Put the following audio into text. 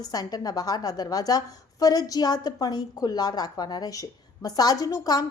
સેન્ટરના બહારના દરવાજા ફરજિયાતપણે ખુલ્લા રાખવાના રહેશે. મસાજનું કામ.